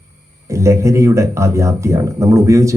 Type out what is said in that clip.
ലഹരിയുടെ ആ വ്യാപ്തിയാണ്. നമ്മൾ ഉപയോഗിച്ച്.